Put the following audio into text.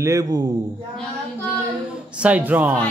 Lebu. Citron.